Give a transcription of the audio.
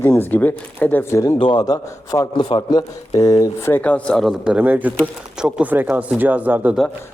Bildiğiniz gibi hedeflerin doğada farklı farklı frekans aralıkları mevcuttur. Çoklu frekanslı cihazlarda da